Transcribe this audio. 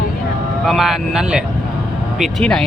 ประมาณนั้นแหละ ปิดที่ไหน